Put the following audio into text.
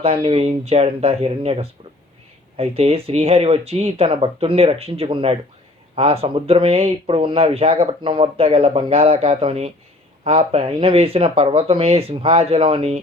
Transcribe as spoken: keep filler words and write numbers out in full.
వేయించాడంట హిరణ్యకశిపుడు. అయితే శ్రీహరి వచ్చి తన భక్తుడిని రక్షించుకున్నాడు. ఆ సముద్రమే ఇప్పుడు ఉన్న విశాఖపట్నం వద్ద గల బంగాళాఖాతం అని, ఆ పైన వేసిన పర్వతమే సింహాచలం అని.